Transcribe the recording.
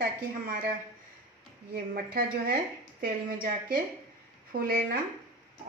ताकि हमारा ये मट्ठा जो है तेल में जाके फूले ना।